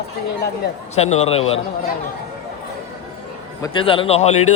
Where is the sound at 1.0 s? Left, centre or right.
Left.